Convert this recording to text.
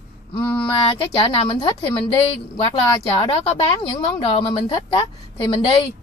Mà cái chợ nào mình thích thì mình đi, hoặc là chợ đó có bán những món đồ mà mình thích đó thì mình đi.